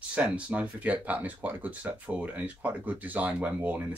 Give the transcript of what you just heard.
sense, 1958 pattern is quite a good step forward, and it's quite a good design when worn in the